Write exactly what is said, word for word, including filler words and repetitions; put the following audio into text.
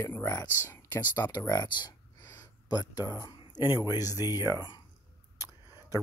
Getting rats. Can't stop the rats. But uh, anyways, the uh, the